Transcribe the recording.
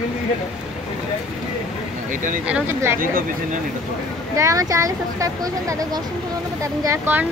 এটা হচ্ছে ব্ল্যাক। যারা আমার চ্যানেলে সাবস্ক্রাইব করেছেন তাদেরকে অসংখ্য ধন্যবাদ, এবং যারা করেন।